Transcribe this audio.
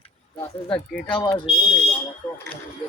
গাছের যা গেটা বাজে, ওরে বাবা।